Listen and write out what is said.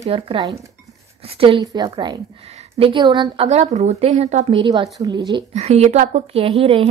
You are crying, still if you are crying. देखिए रोना, अगर आप रोते हैं तो आप मेरी बात सुन लीजिए, ये तो आपको कह ही रहे हैं।